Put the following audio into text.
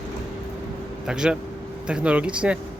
Także technologicznie.